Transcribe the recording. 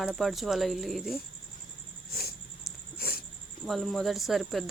ఆడపడుచు వాళ్ళ ఇల్లు ఇది. వాళ్ళు మొదటిసారి పెద్ద.